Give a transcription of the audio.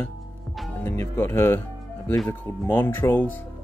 And then you've got her, I believe they're called Montrals.